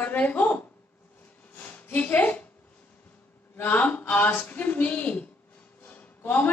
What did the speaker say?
रहे हो? ठीक है। Ram asked me, comma.